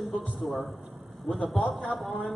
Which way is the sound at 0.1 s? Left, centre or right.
Centre.